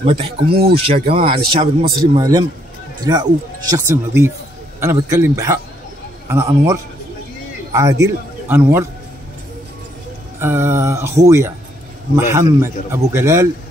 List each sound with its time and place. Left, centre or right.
0.0 s speech: right
0.5 s speech: right
1.1 s speech: right
10.4 s speech: centre